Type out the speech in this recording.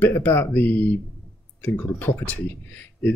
Bit about the thing called a property.